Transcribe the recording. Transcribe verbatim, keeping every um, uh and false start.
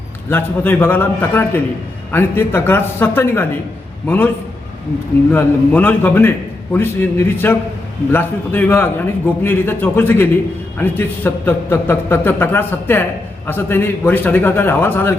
लाचलुचपत विभागाला आम्ही तक्रार केली आणि ती तक्रार सत्य निघाली. मनोज मनोज गबने, पोलीस निरीक्षक, लाचलुचपत विभाग यांनी गोपनीयरित्या चौकशी केली आणि ती सत त- त- त- तक्रार सत्य आहे असं त्यांनी वरिष्ठ अधिकाऱ्यांकडे अहवाल सादर.